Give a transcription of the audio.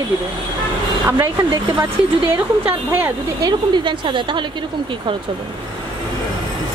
দিবে। আমরা এখানে দেখতে পাচ্ছি যদি এরকম ভাইয়া যদি এরকম ডিজাইন সাজায় তাহলে কিরকম কি খরচ হবে?